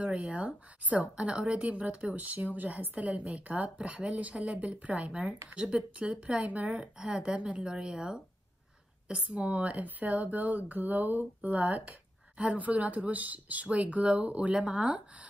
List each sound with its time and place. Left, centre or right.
0.0 s speech: right
2.1 s speech: right